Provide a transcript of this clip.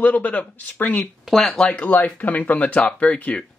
Little bit of springy plant-like life coming from the top. Very cute.